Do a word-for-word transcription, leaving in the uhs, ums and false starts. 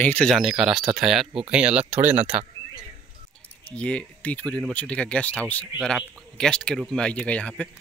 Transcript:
यहीं से जाने का रास्ता था यार, वो कहीं अलग थोड़े ना था। ये तेजपुर यूनिवर्सिटी का गेस्ट हाउस है। अगर आप गेस्ट के रूप में आइएगा यहाँ पे।